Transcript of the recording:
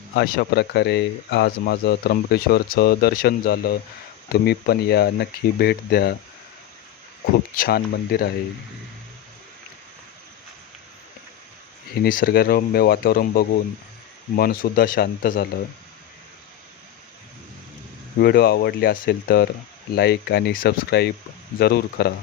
अशा प्रकारे आज माझं त्र्यंबकेश्वरचं दर्शन झालं. तुम्ही पण या, नक्की भेट द्या. खूप छान मंदिर आहे. हे निसर्गरम्य वातावरण बघून मनसुद्धा शांत झालं. व्हिडिओ आवडले असेल तर लाईक आणि सबस्क्राईब जरूर करा.